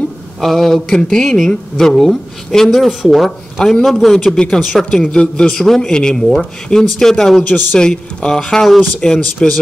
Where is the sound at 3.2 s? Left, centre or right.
Centre.